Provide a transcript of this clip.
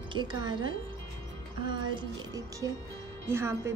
के कारण। और ये देखिए यहाँ पे।